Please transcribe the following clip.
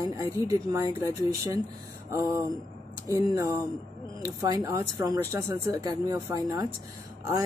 I redid my graduation in Fine Arts from Rachna Sansad Academy of Fine Arts. I